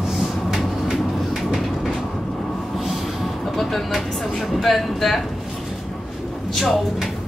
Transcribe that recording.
A potem napisał, że będę ciął.